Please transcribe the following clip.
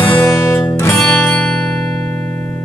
(no speech)